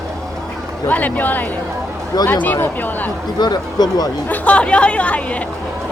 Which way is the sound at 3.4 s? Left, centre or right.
Left.